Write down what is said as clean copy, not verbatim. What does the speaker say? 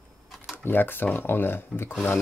Jak są one wykonane.